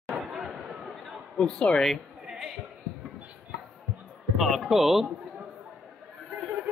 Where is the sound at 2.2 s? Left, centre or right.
Centre.